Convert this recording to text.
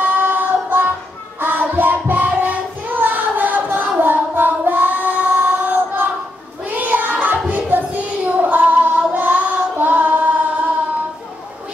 Welcome. Our dear parents, you are welcome, welcome, welcome. We are happy to see you all. Welcome.